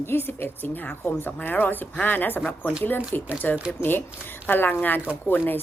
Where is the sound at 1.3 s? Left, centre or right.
Left.